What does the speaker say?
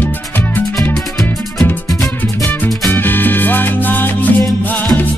No hay nadie más.